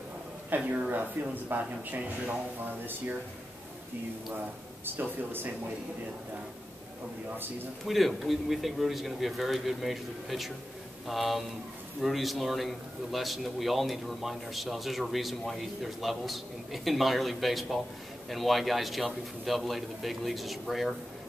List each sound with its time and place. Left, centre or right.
0.7 s speech: right
4.8 s speech: right
7.8 s a man's voice: centre